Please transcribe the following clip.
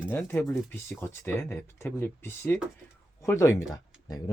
있는 태블릿 PC 거치대, 네, 태블릿 PC 홀더입니다. 네, 이런.